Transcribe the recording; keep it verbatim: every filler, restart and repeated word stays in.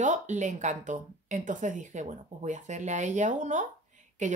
Le encantó. Entonces dije, bueno, pues voy a hacerle a ella uno, que yo